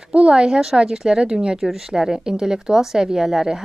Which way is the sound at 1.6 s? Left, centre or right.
Centre.